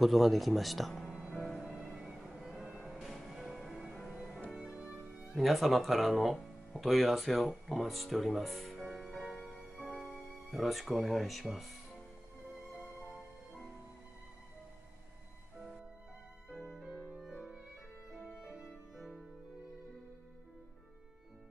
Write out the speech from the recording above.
ことができました。皆様からのお問い合わせをお待ちしております。よろしくお願いします。